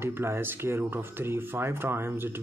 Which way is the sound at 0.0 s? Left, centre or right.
Right.